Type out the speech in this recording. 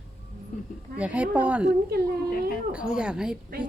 อยากให้ป้อน คุ้นกันแล้ว เขาอยากให้พี่